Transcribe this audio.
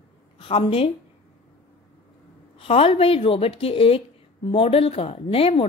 हमने हाल by Robert के एक मॉडल का, नए मॉडल।